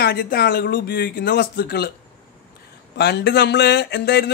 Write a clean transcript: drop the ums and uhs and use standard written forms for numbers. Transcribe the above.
രാജ്യത്തെ ആളുകൾ ഉപയോഗിക്കുന്ന വസ്തുക്കൾ. പണ്ട് നമ്മൾ എന്തായിരുന്നു?